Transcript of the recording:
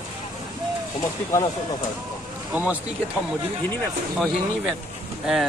Homosti ko-an aso lo, sir? Homosti kethom modi. Hini vet. Oh, hini vet.